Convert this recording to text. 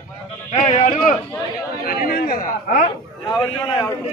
అడుగు.